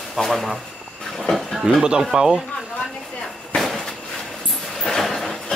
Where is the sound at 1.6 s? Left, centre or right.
Centre.